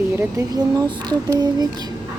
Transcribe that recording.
4,99.